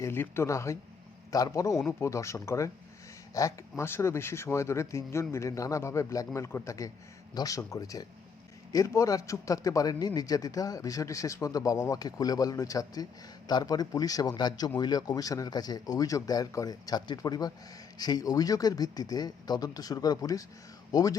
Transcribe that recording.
লিপ্ত না হয়। তারপরও অনুপও ধর্ষণ করেন। এক মাসেরও বেশি সময় ধরে তিনজন মিলে নানাভাবে ব্ল্যাকমেল করে তাকে ধর্ষণ করেছে। এরপর আর চুপ থাকতে পারেননি নির্যাতিতা। বিষয়টি শেষ পর্যন্ত বাবা মাকে খুলে বলেন ওই ছাত্রী। তারপরে পুলিশ এবং রাজ্য মহিলা কমিশনের কাছে অভিযোগ দায়ের করে ছাত্রীর পরিবার। সেই অভিযোগের ভিত্তিতে তদন্ত শুরু করে পুলিশ। অভিযোগ।